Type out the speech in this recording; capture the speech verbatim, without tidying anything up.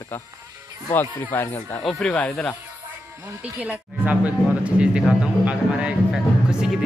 का बहुत free fire खेलता है। ओ फ्री फायर इधर आ। मोंटी खेला। आपको एक बहुत अच्छी चीज़ दिखाता हूँ। आज हमारा एक खुशी की।